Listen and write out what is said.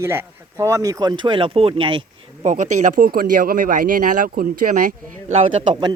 แหละ เพราะว่ามีคนช่วยเราพูดไง ปกติเราพูดคนเดียวก็ไม่ไหวเนี่ยนะ แล้วคุณเชื่อไหม เราจะตกบัน